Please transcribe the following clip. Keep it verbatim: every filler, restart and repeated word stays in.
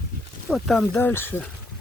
От там дальше.